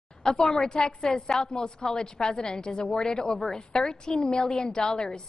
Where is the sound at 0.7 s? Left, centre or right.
Centre.